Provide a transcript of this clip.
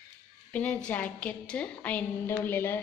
പിന്നെ ജാക്കറ്റ് അതിന്റെ ഉള്ളിൽ.